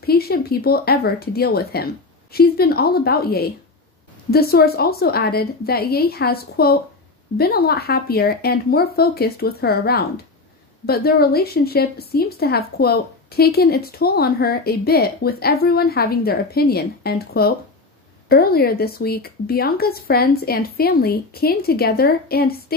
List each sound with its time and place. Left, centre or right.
0.0 s a woman's voice: left